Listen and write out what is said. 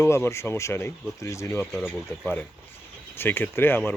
আমার সমস্যা নেই, 32 দিনও আপনারা বলতে পারেন। সেই ক্ষেত্রে আমার।